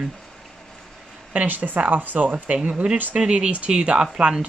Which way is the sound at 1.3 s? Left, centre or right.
Right.